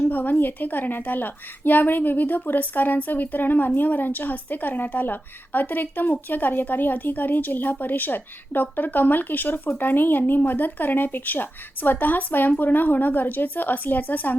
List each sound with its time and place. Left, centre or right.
0.0 s a woman's voice: left